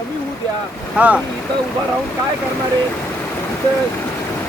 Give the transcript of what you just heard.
कमी होऊ द्या. तुम्ही इथं उभा राहून काय करणार आहे इथं?